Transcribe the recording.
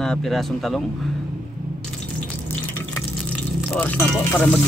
Pirasong talong. Oras na po para mag